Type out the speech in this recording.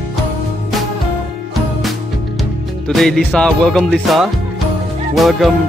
Today, Lisa, welcome Lisa. Welcome.